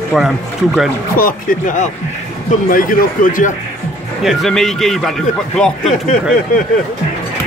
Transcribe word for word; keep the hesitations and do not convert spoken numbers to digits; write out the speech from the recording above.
Go on, two quid. Fucking hell. Couldn't make it up, could you? Yeah, it's a Maggie, but it's blocked on two quid.